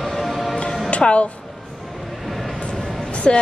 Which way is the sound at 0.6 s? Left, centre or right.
Left.